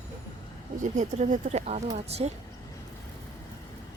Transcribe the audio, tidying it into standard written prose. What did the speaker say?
এই যে ভেতরে ভেতরে আরও আছে।